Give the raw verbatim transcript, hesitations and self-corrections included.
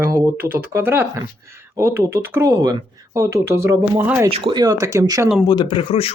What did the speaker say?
Його отут от квадратним, отут от круглим, отут от зробимо гаєчку, і отаким чином буде прикручувати.